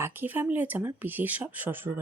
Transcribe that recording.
বাকি ফ্যামিলি হচ্ছে আমার পিসির সব শ্বশুর।